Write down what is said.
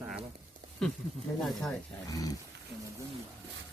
ไม่น่าใช่